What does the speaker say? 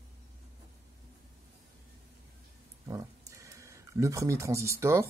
Voilà. Le premier transistor.